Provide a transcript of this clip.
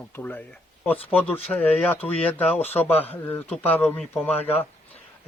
Tuleje. Od spodu ja tu jedna osoba, tu Paweł mi pomaga.